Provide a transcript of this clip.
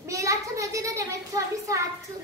Milattan önce ne demek? Tabii saat.